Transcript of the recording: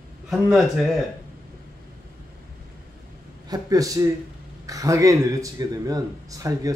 한낮에 햇볕이 강하게 내리치게 되면 살기가